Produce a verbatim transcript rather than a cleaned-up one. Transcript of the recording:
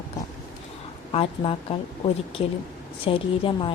ആത്മാക്കൾ ഒരിക്കലും ശരീരമായി.